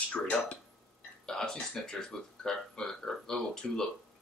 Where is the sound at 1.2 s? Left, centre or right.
Centre.